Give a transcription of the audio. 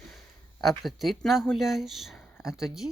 Апетит нагуляєш, а тоді.